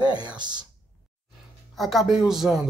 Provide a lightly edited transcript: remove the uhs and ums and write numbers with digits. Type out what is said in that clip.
é essa. Acabei usando.